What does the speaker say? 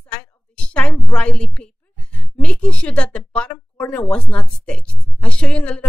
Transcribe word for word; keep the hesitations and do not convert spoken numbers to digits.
Side of the Shine Brightly paper, making sure that the bottom corner was not stitched. I'll show you in a little.